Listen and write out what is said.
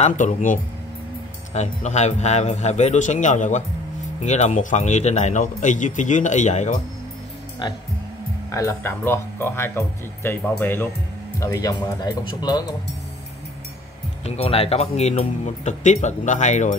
8 tổ lục nguồn. Đây, nó hai vế đối xứng nhau nha các bác. Nghĩa là một phần như trên này nó y, phía dưới nó y vậy các bác. Đây, hai là trạm loa có hai cầu chì bảo vệ luôn, tại vì dòng đẩy công suất lớn các bác. Những con này các bác nghe nung trực tiếp là cũng đã hay rồi.